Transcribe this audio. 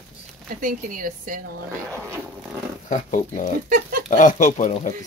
I think you need to sit on it. I hope not. I hope I don't have to.